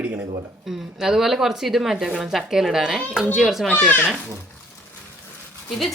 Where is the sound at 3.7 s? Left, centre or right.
Left.